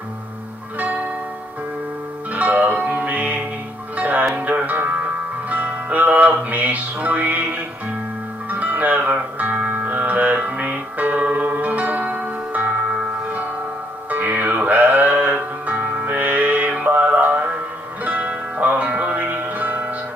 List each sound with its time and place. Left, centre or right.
0.7 s music: right
2.3 s music: right
14.1 s music: right